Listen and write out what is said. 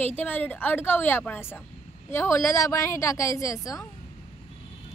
इथे अडकवूया आपण असं, म्हणजे होल्यात आपण हे टाकायचं असं.